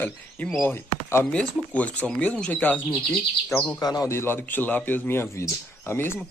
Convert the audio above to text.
E morre. A mesma coisa, pessoal, o mesmo jeito que as minhas aqui, tava no canal dele lá do Tilápias Minha Vida. A mesma